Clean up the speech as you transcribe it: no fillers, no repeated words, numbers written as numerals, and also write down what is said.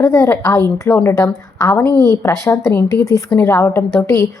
ఆ ఇంట్లో ఉండటం, అవని ప్రశాంత్ని ఇంటికి తీసుకుని రావటంతో.